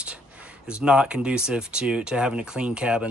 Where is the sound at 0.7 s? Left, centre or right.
Centre.